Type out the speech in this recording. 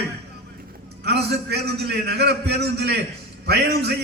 அரசு பேருந்திலே, நகர பேருந்திலே பயணம் செய்ய.